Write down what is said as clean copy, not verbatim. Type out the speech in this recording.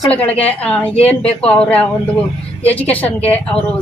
ಮಕ್ಕಳುಗಳಿಗೆ ಏನು ಬೇಕೋ ಅವರ ಒಂದು ಎಜುಕೇಷನ್ಗೆ ಅವರು.